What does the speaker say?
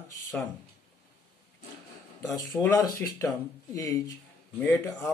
Sun. The solar system is made up.